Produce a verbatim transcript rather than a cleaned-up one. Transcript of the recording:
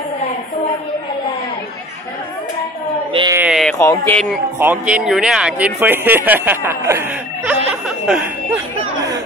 นี่ของกินของกินอยู่เนี่ย กินฟรี